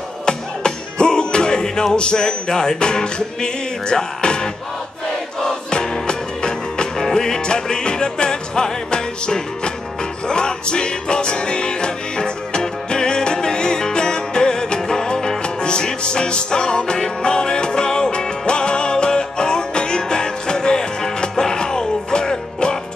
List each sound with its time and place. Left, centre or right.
0.2 s music: centre